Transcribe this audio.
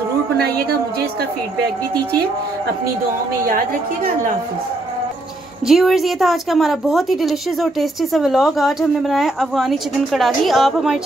ज़रूर बनाइएगा, मुझे इसका फीडबैक भी दीजिए। अपनी दुआओं में याद रखिएगा। अल्लाह हाफिज़। जी व्यूअर्स, ये था आज का हमारा बहुत ही डिलीशियस और टेस्टी सा व्लॉग। आज हमने बनाया अफ़गानी चिकन कढ़ाई। आप हमारे